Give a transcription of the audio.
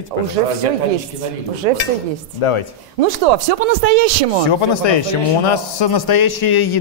Уже все есть. Уже все есть. Давайте. Ну что, все по-настоящему? Все по-настоящему. У нас настоящая еда.